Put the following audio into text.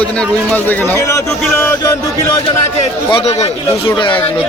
ওজনের রুই মাছ দেখে নাও। 2 কিলো ওজন, 2 কিলো ওজন আছে। কত করে? 200 টাকা কিলো।